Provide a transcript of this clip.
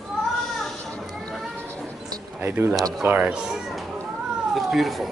I do love cars. It's beautiful.